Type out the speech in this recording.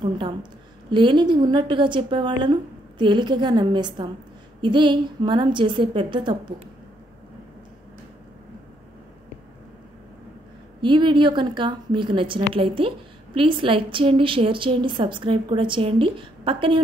ఉంటాం. లేనిది ఉన్నట్టుగా చెప్పేవాళ్లను తేలికగా నమ్మేస్తాం. ఇదే మనం చేసే పెద్ద తప్పు. ఈ వీడియో కనుక మీకు నచ్చినట్లయితే ప్లీజ్ లైక్ చేయండి, షేర్ చేయండి, సబ్స్క్రైబ్ కూడా చేయండి. పక్కనే